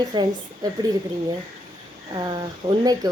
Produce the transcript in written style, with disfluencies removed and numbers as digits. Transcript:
Friends, எப்படி இருக்கிறீங்க? உண்மைக்கு.